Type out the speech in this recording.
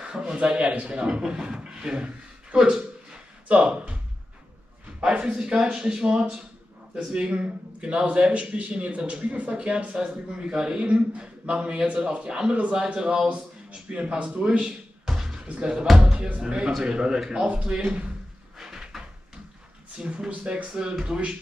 Und seid ehrlich, genau. Gut. So. Beidfüßigkeit, Stichwort. Deswegen genau selbe Spielchen jetzt im Spiegelverkehrt. Das heißt, Übung wie gerade eben. Machen wir jetzt auf die andere Seite raus, spielen den Pass durch. Bis gleich dabei, Matthias. Okay. Ja, kannst du gleich weiter erklären. Aufdrehen. Ziehen Fußwechsel, durch.